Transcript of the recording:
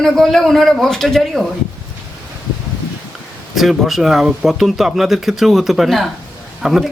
করলে ওনারা ভ্রষ্টাচারী হয়। সে পতন তো আপনাদের ক্ষেত্রেও হতে পারে। না। আপনার।